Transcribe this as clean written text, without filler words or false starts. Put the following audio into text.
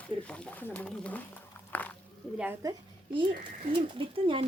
ഇരിപ്പുണ്ട്. അപ്പം നമ്മൾ ഇതിനകത്ത് ഈ വിത്ത് ഞാൻ.